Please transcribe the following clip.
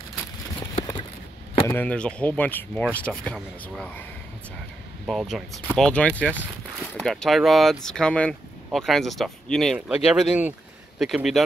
And then there's a whole bunch more stuff coming as well. What's that? Ball joints. Ball joints, yes. I got tie rods coming, all kinds of stuff. You name it. Like everything that can be done.